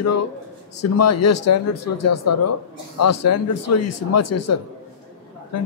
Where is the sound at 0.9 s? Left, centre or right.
Left.